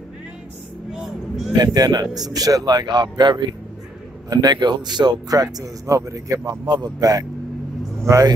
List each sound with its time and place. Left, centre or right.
0.9 s vehicle: centre
1.5 s speech: right
6.6 s speech: right